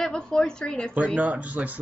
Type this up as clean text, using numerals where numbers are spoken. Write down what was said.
It before 3 to 3. But not just like.